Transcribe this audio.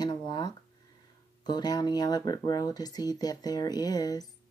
A walk. Go down the Yellow Brick Road to see that there is.